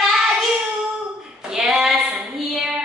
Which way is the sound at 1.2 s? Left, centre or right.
Centre.